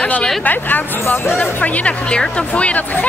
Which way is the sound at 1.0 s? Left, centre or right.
Left.